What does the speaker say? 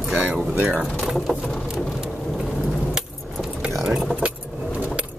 Guy over there. Got it.